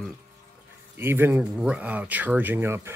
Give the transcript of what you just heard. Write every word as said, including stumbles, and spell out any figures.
Even uh, charging up.